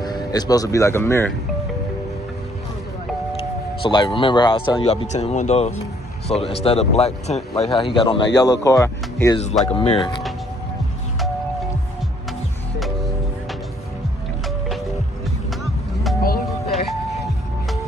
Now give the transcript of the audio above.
It's supposed to be like a mirror. So like, remember how I was telling you I be tinting windows? So instead of black tint, like how he got on that yellow car, his is like a mirror. Oh, look at that.